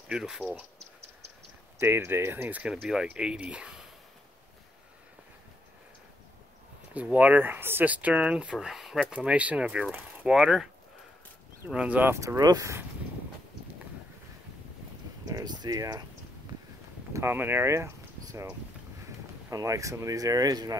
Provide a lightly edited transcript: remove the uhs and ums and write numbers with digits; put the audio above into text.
Beautiful day today. I think it's going to be like 80. There's a water cistern for reclamation of your water. It runs off the roof. There's the common area. So unlike some of these areas, you're not